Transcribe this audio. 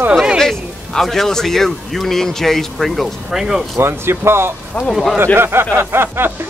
Look at this. How jealous are you? Union J's Pringles. Pringles. Once you pop. I want one.